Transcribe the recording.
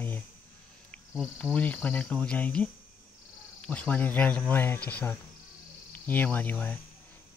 है वो पूरी कनेक्ट हो जाएगी उस वाले रेड वायर के साथ, ये वाली वायर।